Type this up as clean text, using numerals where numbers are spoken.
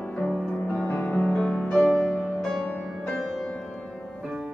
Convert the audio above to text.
(no speech)